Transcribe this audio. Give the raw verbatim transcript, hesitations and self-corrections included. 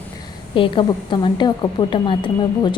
ఏకభుక్తం అంటే ఒక పూట మాత్రమే భోజనం.